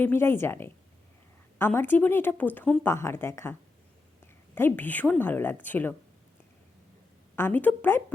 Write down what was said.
প্রেমীরাই জানে। আমার জীবনে এটা প্রথম পাহাড় দেখা, তাই ভীষণ ভালো লাগছিল। আমি তো প্রায়।